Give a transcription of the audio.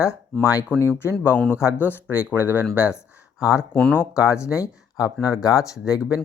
Micronutrient বা অনুখাদ্য spray করে দেবেন, ব্যাস, আর কোনো কাজ নেই। আপনার গাছ দেখবেন।